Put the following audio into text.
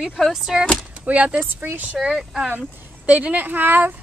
Poster. We got this free shirt. They didn't have